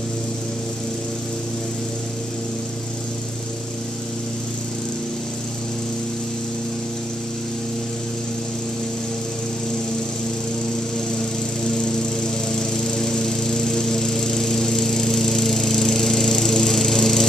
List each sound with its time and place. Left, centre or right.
11.1 s lawn mower: centre